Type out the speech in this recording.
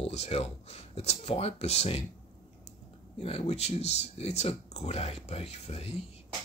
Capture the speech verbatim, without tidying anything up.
As hell. It's five percent, you know, which is, it's a good A B V.